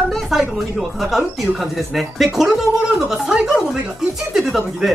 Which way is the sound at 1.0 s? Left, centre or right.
Centre.